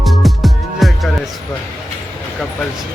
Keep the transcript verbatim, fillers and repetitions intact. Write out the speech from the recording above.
Enjoy કરે છે ભાઈ કપલ્સ.